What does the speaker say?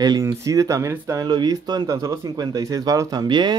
El Incide también, este también lo he visto en tan solo 56 varos también.